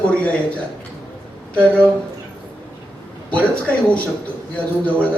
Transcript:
करूया याच्यात, तर बरंच काही होऊ शकतं. मी अजून जवळ.